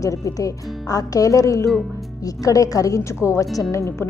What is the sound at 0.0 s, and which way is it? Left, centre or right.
A woman's voice, left.